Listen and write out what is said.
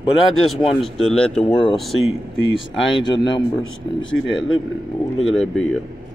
But I just wanted to let the world see these angel numbers. Let me see that. Look at that bill.